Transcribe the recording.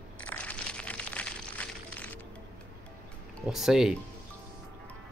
哇塞！